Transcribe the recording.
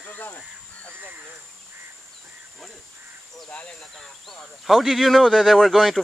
How did you know that they were going to